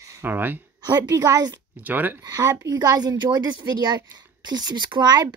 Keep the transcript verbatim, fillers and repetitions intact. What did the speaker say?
All right. Hope you guys enjoyed it. Hope you guys enjoyed this video. Please subscribe.